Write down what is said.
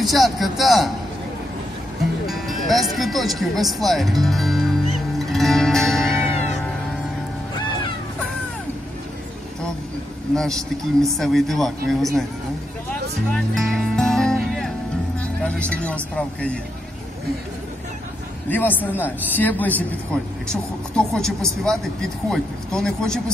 Дівчатка, та! Без квиточків, без флаєрів. То наш такий місцевий дивак, ви його знаєте, так? Каже, що в нього справка є. Ліва сторона, ще ближче підходьте. Якщо хто хоче поспівати, підходьте. Хто не хоче поспівати,